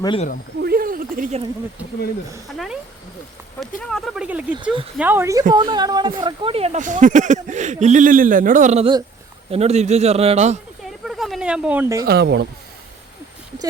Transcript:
മേളിൽ വരാം നമുക്ക്. കുഴികളെടുത്തിരിക്കണം പറ്റും. അണ്ണാണി, കൊച്ചിനെ മാത്രം പിടിക്കില്ല. കിച്ചു, ഞാൻ ഒഴുകി പോകുന്ന കാണുവാണെങ്കിൽ റെക്കോർഡ് ചെയ്യണ്ട ഫോൺ. ഇല്ലില്ലില്ല, എന്നോട് പറഞ്ഞത്, എന്നോട് ദീപ് ചേച്ചി പറഞ്ഞേടാ. ചെരുപ്പെടുക്കാൻ പിന്നെ ഞാൻ പോകണ്ടേ? ആ, പോണം.